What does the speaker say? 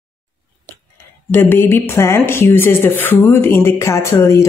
The baby plant uses the food in the cotyledon.